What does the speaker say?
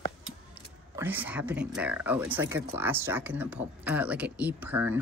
What is happening there? Oh, it's like a glass jack in the pulp, like an epergne